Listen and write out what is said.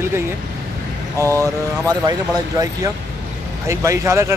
मिल गई हैं और हमारे भाई ने बड़ा एंजॉय किया। एक भाई इशारा कर।